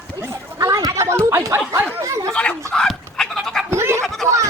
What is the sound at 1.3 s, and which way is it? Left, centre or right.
Speech, right.